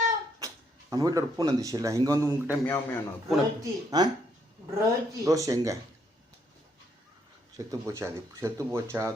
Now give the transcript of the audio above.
நம்ம வீட்டில் ஒரு பூனை இருந்துச்சு இல்லை, இங்கே வந்து உங்ககிட்ட மியாவ் மியாவ் பூனை. ஆ ரோசி எங்கே செத்து போச்சா? அது செத்து போச்சா?